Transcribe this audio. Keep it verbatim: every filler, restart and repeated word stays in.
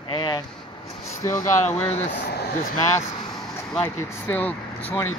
And still gotta wear this, this mask like it's still twenty.